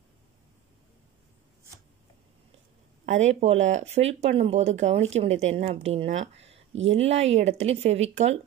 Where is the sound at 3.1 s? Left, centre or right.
Right.